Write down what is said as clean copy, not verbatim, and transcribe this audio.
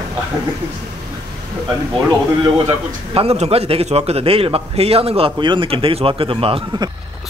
아니 뭘 얻으려고 자꾸. 방금 전까지 되게 좋았거든. 내일 막 회의하는 것 같고 이런 느낌 되게 좋았거든 막.